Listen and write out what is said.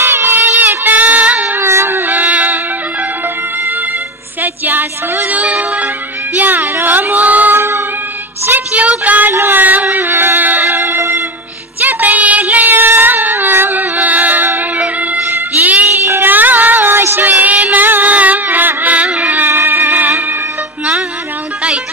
ရတစကြဆူဆူရတော်မူ ရှစ်ဖြူကလွမ်း ကျက်တရေလျာ ပြေတော်ရွှေမငါတော်တိုက်။